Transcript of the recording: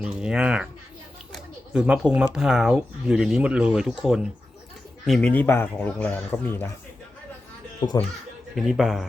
นี้ คือมะพร้าวอยู่ในนี้หมดเลยทุกคน นี่มินิบาร์ของโรงแรมก็มีนะ ทุกคนมินิบาร์